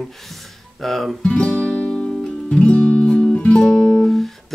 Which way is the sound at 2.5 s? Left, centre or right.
Left.